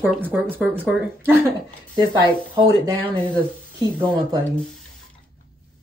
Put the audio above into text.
Squirt, squirt, squirt, squirt. Just like hold it down and it'll just keep going for you.